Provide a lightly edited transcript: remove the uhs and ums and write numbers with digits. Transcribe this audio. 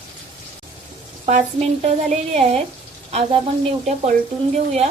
5 मिनिटं झालेली आहेत. आता आपण निवट्या पलटून घेऊया.